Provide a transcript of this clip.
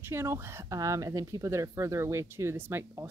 Channel, and then people that are further away too, this might also